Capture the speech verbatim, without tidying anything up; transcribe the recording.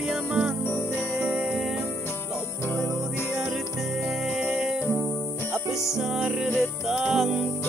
Amándote, no puedo odiarte, a pesar de tanto.